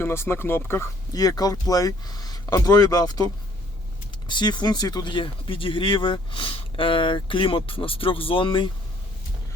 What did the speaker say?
У нас на кнопках є CarPlay, Android Auto. Всі функції тут є. Підігріви, клімат у нас трьохзонний.